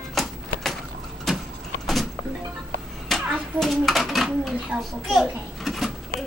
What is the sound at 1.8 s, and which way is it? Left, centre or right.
Vehicle, centre.